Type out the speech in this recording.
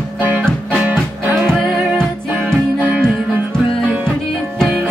I wear a demeanor made of bright, pretty things.